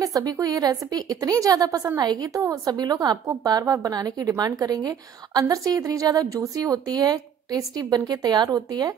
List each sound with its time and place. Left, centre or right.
0.0 s a woman's voice: right